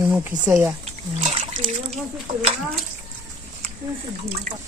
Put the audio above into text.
Mukhi chaya.